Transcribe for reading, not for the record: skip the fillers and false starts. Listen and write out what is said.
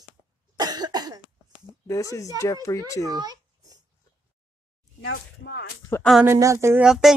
This is Jeffrey too. Nope, come on. On another adventure.